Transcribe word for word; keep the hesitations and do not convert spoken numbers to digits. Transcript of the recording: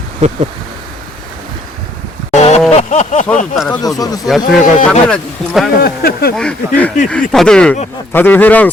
소주 따라 소주. 야투 해가지고 카메라 찍지 말고 소주 따라. 다들 다들 회랑.